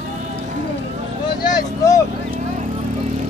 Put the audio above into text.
Slow.